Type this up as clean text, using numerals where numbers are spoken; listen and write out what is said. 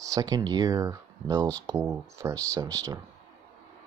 Second year middle school first semester.